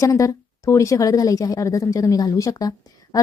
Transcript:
त्यानंतर थोडीशी हळद घालायची आहे, अर्धा चमचा तुम्ही घालू शकता.